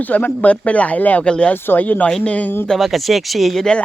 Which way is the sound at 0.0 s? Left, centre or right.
Left.